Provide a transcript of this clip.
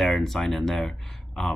There and sign in there.